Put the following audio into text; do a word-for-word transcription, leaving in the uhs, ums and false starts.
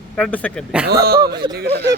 രണ്ട് സെക്കൻഡ്. ഓ, വലിയ കിട്ടല.